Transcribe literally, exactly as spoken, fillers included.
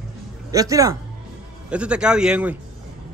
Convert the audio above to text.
Este, mira. Este te queda bien, güey.